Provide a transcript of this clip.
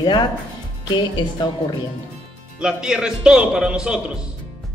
Que está ocurriendo. La tierra es todo para nosotros.